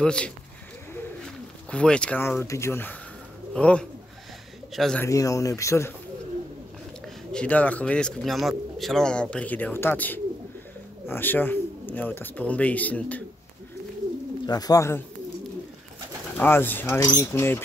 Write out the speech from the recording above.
Toți, cu voi este canalul Pigeon Ro și azi am venit la un episod. Și da, dacă vedeți că mi-am luat și-am luat o pereche de rotații. Așa, ia uitați, porumbeii sunt pe afară. Azi am revenit cu un episod.